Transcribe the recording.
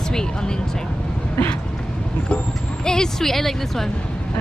Sweet on the inside. It is sweet. I like this one.